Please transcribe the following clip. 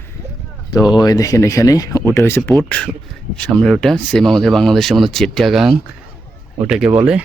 তো এই দেখেন এখানে ওটা হচ্ছে পোর্ট, সামনে ওটা সেম আমাদের বাংলাদেশের মতো চিটাগাং ওটাকে বলে।